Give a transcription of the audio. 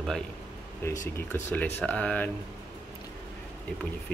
Baik dari segi keselesaan, dia punya.